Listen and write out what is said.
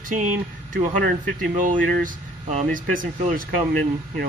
15 to 150 milliliters. These piston fillers come in,